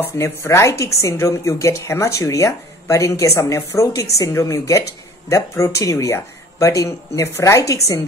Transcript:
Nephritic syndrome, you get hematuria, but in case of nephrotic syndrome, you get the proteinuria. But in nephritic syndrome,